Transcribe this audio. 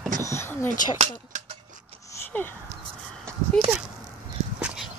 I'm gonna check something. Shit. Here you go.